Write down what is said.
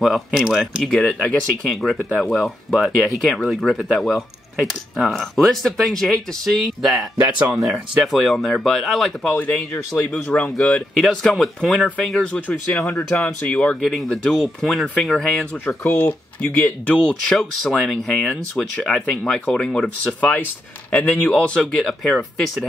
Well, anyway, you get it. I guess he can't grip it that well, but yeah, he can't really grip it that well. Hey, list of things you hate to see, that's on there. It's definitely on there, but I like the Paulie Dangerously. Moves around good. He does come with pointer fingers, which we've seen 100 times, so you are getting the dual pointer finger hands, which are cool. You get dual choke slamming hands, which I think mic holding would have sufficed. And then you also get a pair of fisted